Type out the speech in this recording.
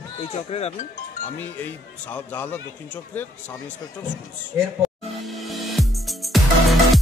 এই চক্রের আপনি? আমি এই জাহালদা দক্ষিণ চক্রের sub inspector schools.